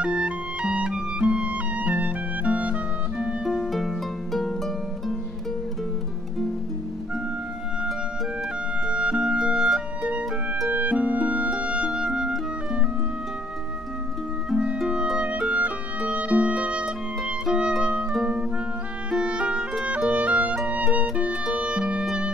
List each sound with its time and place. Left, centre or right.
0.0 s music: right
3.7 s harp: centre
8.8 s music: centre
10.7 s harp: right
11.5 s music: right
15.1 s music: right
19.0 s music: right
21.3 s music: centre